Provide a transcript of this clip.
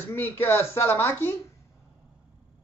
Mika Salamaki.